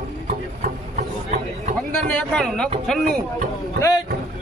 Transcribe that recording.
15 ને 91, 96.